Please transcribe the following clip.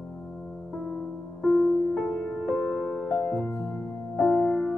(no speech)